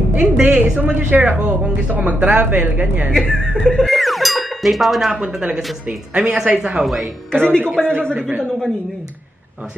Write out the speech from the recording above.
Hindi. So mag-share ako kung gusto ko mag-travel, ganyan. Hindi pa ako nakapunta talaga sa States. I mean, aside sa Hawaii. Kasi hindi ko pa nasasagot yung tanong kanina eh. Oh,